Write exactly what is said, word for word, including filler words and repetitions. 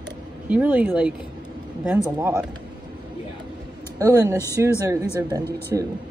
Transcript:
He really, like, bends a lot. Yeah. Oh, and the shoes are, these are bendy too.